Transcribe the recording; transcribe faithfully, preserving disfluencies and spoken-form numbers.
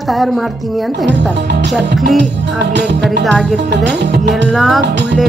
ತಯಾರು ಮಾಡ್ತೀನಿ ಅಂತ ಹೇಳ್ತಾರೆ. ಚಕ್ಲಿ ಆಗಲೇ ಕರಿದಾಗಿರ್ತದೆ. ಎಲ್ಲ ಗುಳ್ಳೆ.